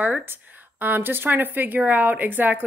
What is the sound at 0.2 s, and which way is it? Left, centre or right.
A woman's voice, right.